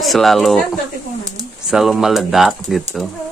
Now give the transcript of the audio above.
Selalu meledak gitu.